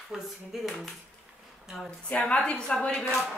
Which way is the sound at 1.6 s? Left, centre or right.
Centre.